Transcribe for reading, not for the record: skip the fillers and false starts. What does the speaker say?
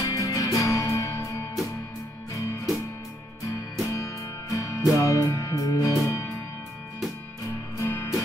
Gotta hate it.